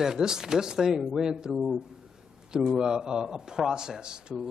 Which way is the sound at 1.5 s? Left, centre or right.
Centre.